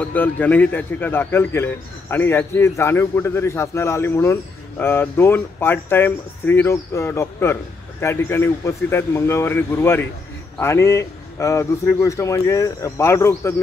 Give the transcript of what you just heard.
बद्दल जनहित याचिका दाखल केले आणि याची जाणीव कुठेतरी शासनाला आली म्हणून दोन पार्ट टाईम स्त्रीरोग डॉक्टर त्या ठिकाणी उपस्थित आहेत मंगळवारी आणि गुरुवारी. आणि दुसरी गोष्ट म्हणजे बालरोग तज्ज्ञ.